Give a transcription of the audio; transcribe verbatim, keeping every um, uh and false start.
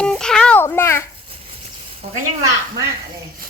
เท่ามา ผมก็ยังหลากมากเลย